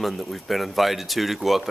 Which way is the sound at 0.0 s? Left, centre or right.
Centre.